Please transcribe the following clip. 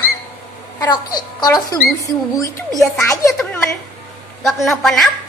Rocky kalau subuh-subuh itu biasa aja temen-temen, gak kenapa-napa.